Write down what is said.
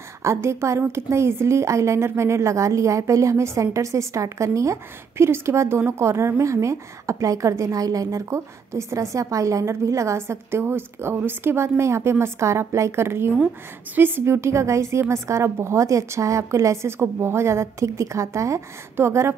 आप देख पा रहे हो कितना ईजिली आईलाइनर मैंने लगा लिया है। पहले हमें सेंटर से स्टार्ट करनी है, फिर उसके बाद दोनों कॉर्नर में हमें अप्लाई कर देना आईलाइनर को। तो इस तरह से आप आईलाइनर भी लगा सकते हो। और उसके बाद मैं यहाँ पे मस्कारा अप्लाई कर रही हूँ स्विस ब्यूटी का। गाइस ये मस्कारा बहुत ही अच्छा है, आपके लेसेस को बहुत ज़्यादा थिक दिखाता है। तो अगर आप